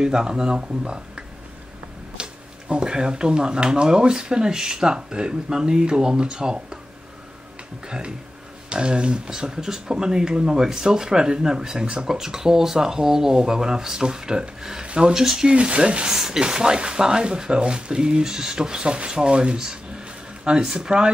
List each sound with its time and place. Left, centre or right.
0.0 s speech: centre
2.2 s a sound: right
2.7 s speech: centre
8.6 s speech: right
15.1 s speech: centre
15.5 s speech: right
16.1 s speech: centre